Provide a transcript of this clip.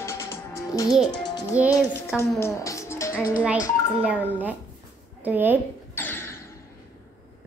ये इसका most unlike level है। तो ये।